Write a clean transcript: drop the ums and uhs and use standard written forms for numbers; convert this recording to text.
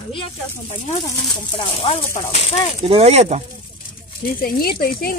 Sabía que los compañeros habían comprado algo para ustedes. ¿Tiene galleta? Sí, ceñito y sí.